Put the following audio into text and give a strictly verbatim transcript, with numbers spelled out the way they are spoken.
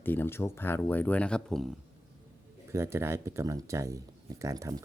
ตีนำโชคพารวยด้วยนะครับผม เพื่อจะได้เป็นกำลังใจในการทำ